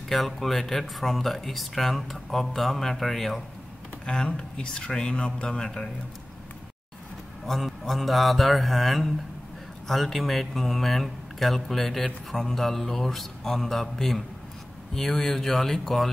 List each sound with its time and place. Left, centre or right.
0.1 s speech: centre
4.0 s speech: centre
7.4 s speech: centre